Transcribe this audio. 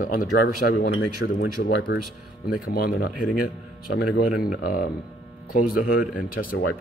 On the driver's side, we want to make sure the windshield wipers, when they come on, they're not hitting it. So I'm going to go ahead and close the hood and test the wiper.